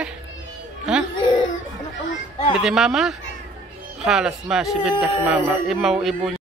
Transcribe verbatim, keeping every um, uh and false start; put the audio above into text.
Hah? Bidi mama? Khalas, mashi, بدك mama. Ima ibu.